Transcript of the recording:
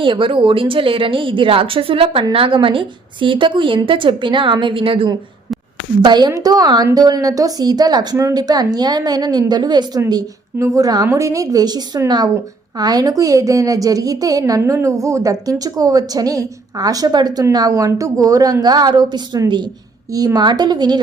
ఎవరూ ఓడించలేరని, ఇది రాక్షసుల పన్నాగమని సీతకు ఎంత చెప్పినా ఆమె వినదు. భయంతో, ఆందోళనతో సీత లక్ష్మణుడిపై అన్యాయమైన నిందలు వేస్తుంది. నువ్వు రాముడిని ద్వేషిస్తున్నావు. ఆయనకు ఏదైనా జరిగితే నన్ను నువ్వు దక్కించుకోవచ్చని ఆశపడుతున్నావు అంటూ ఘోరంగా ఆరోపిస్తుంది. ఈ మాటలు విని.